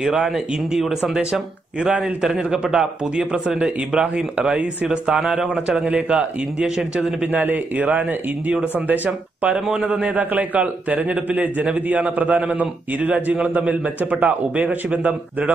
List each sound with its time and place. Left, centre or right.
0.0 s a man's voice: centre
1.8 s a man's voice: centre
7.3 s a man's voice: right